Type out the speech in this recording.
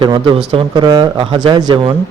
মধ্যে উপস্থাপন করা যায়, যেমন।